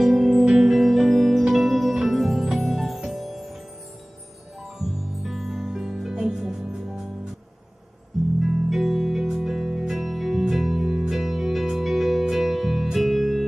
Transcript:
Thank you.